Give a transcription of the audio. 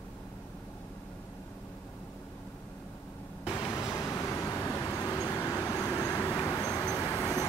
(no speech)